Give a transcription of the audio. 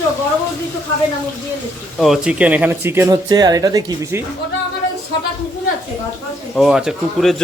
বড় বৌদি তো খাবে না, মুখ দিয়ে। ও চিকেন, এখানে চিকেন হচ্ছে। আর এটাতে কি পিসি? ওটা আমার ওই ছটা কুকুর আছে। ও আচ্ছা, কুকুরের।